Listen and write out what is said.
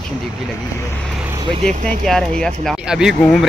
Duty लगी है। भाई देखते हैं क्या रहेगा। फिलहाल अभी घूम।